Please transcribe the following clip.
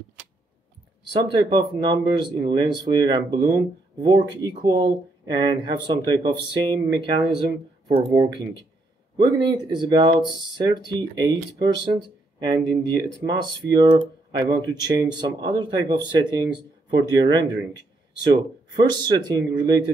Some type of numbers in lens flare and bloom work equal and have some type of same mechanism for working. Vignette is about 38%, and in the atmosphere I want to change some other type of settings for the rendering. So first setting related